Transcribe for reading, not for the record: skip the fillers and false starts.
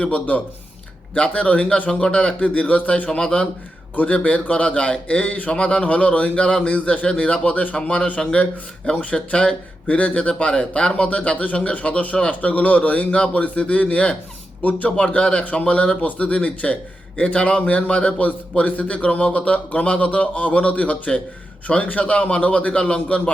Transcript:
বদ্ধ, যাতে রোহিঙ্গা সংকটের একটি দীর্ঘস্থায়ী সমাধান খুঁজে বের করা যায়। এই সমাধান হলো রোহিঙ্গারা নিজ দেশে নিরাপদে, সম্মানের সঙ্গে এবং স্বেচ্ছায় ফিরে যেতে পারে। তার মতে, জাতিসংঘের সদস্য রাষ্ট্রগুলো রোহিঙ্গা পরিস্থিতি নিয়ে উচ্চ পর্যায়ের এক সম্মেলনের প্রস্তুতি নিচ্ছে। এছাড়াও মিয়ানমারের পরিস্থিতি ক্রমাগত অবনতি হচ্ছে, সহিংসতা ও মানবাধিকার লঙ্ঘন।